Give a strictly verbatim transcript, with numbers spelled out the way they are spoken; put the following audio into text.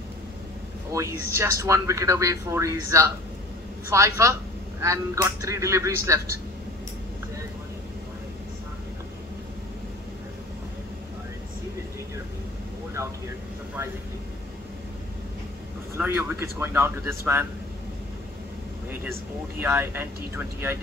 Oh, he's just one wicket away for his uh, fifer and got three deliveries left. Are in serious danger of being bowled out here, surprisingly. A flurry of wickets going down to this man. Made his O D I and T twenty I.